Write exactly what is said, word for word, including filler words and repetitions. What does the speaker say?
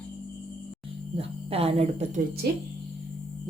ഇതാ പാൻ അടുപ്പത്ത് വെച്ച്.